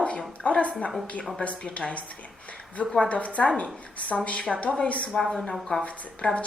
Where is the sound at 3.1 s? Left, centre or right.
Left.